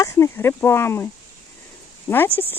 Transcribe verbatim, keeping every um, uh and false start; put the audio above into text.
Пахне грибами. Значить,